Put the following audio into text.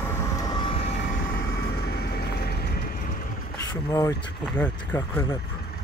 Šumovito, pogledajte kako je lepo.